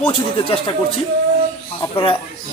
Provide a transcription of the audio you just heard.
পৌঁছে দিতে চেষ্টা করছি। আপনারা।